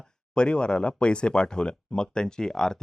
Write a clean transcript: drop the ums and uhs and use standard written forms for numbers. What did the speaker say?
परिवाराला पैसे पाठवले. मग त्यांची आर्थिक